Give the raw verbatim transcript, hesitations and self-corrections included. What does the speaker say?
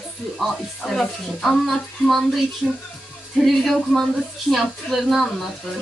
Su a- istemek için. Anlat, kumanda için, televizyon kumandası için yaptıklarını anlat bana.